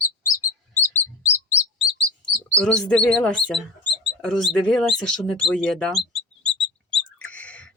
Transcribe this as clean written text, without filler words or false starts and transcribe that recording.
Роздивилася, роздивилася, що не твоє, да?